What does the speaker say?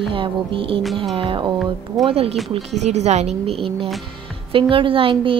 है वो भी इन है और बहुत हल्की फुल्की सी डिज़ाइनिंग भी इन है, फिंगर डिज़ाइन भी।